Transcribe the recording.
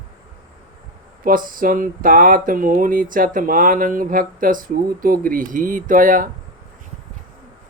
পশ্যন্তাত্মনি চাত্মানং ভক্তশ্রুত গৃহীতয়া।